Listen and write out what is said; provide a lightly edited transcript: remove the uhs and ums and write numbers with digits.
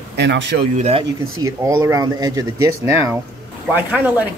And I'll show you that. You can see it all around the edge of the disc now. Well, I kind of let it